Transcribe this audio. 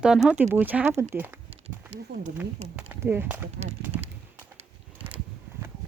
ตอนเฮาสิบูชาพุ่นติ อยู่พุ่นก็มีพุ่น ติ พระธาตุ